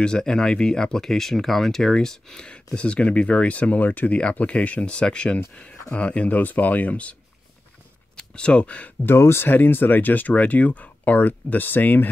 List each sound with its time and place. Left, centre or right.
0.0 s speech: centre
8.2 s speech: left
9.0 s speech: left
9.5 s speech: left